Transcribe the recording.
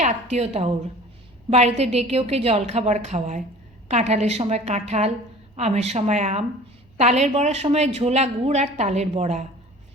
আত্মীয়তা ওর। বাড়িতে ডেকে ওকে জলখাবার খাওয়ায়। কাঁঠালের সময় কাঁঠাল, আমের সময় আম, তালের বড়ার সময় ঝোলা গুড় আর তালের বড়া।